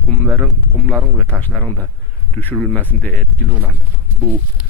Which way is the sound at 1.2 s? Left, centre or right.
Centre.